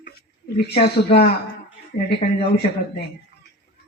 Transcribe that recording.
रिक्षासुद्धा या ठिकाणी जाऊ शकत नाही.